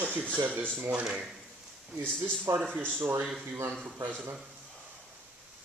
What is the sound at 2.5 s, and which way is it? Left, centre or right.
Speech, right.